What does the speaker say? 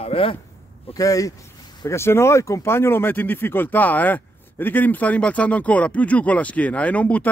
Eh? Ok? Perché sennò il compagno lo mette in difficoltà, eh? Vedi che sta rimbalzando ancora, più giù con la schiena e non buttare.